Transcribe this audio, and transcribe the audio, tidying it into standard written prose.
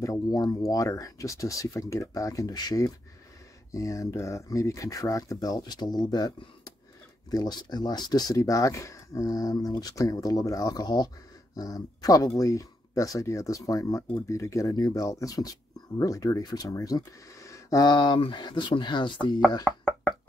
Bit of warm water just to see if I can get it back into shape and maybe contract the belt just a little bit, the elasticity back, and then we'll just clean it with a little bit of alcohol. Probably best idea at this point would be to get a new belt. This one's really dirty for some reason. This one has the